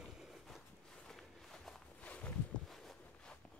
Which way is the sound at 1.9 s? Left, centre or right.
Left.